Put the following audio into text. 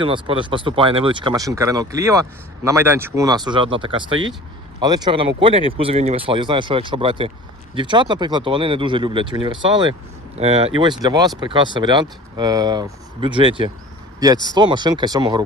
У нас в продаж поступає невеличка машинка Renault Clio. На майданчику у нас вже одна така стоїть, але в чорному кольорі, в кузові універсал. Я знаю, що якщо брати дівчат, наприклад, то вони не дуже люблять універсали. І ось для вас прекрасний варіант в бюджеті 5100, машинка 7 року.